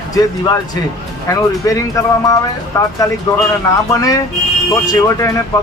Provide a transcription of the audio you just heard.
જે દિવાલ છે એનું રિપેરિંગ કરવામાં આવે. તાત્કાલિક ધોરણે ના બને તો છેવટે એને પગ.